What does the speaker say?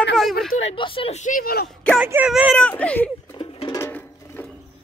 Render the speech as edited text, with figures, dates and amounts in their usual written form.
Copertura, il boss è lo scivolo. Cacchio, è vero!